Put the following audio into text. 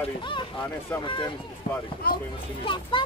A ne samo teniske stvari kojima se mi.